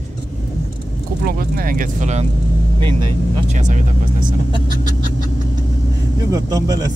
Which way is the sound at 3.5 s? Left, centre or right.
Right.